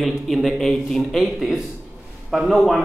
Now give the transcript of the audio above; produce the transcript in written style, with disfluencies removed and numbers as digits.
In the 1880s, but no one